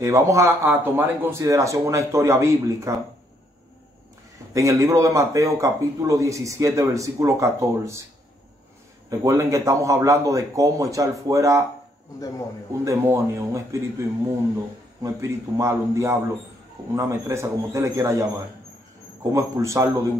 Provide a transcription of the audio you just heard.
Vamos a tomar en consideración una historia bíblica en el libro de Mateo capítulo 17, versículo 14. Recuerden que estamos hablando de cómo echar fuera un demonio, un espíritu inmundo, un espíritu malo, un diablo, una metresa, como usted le quiera llamar. Cómo expulsarlo de un